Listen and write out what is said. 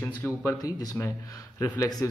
के ऊपर थी, जिसमें रिफ्लेक्सिव।